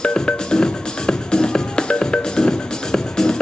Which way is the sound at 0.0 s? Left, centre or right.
Left.